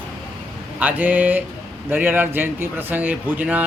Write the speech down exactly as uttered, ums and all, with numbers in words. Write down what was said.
આજે દરિયાલાલ જયંતિ પ્રસંગે ભુજના.